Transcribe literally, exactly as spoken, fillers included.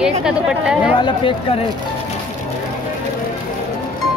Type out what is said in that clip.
ये इसका दुपट्टा है। वाला पैक करे।